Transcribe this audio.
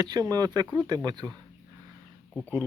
Чому ми оце крутимо цю кукурудзу?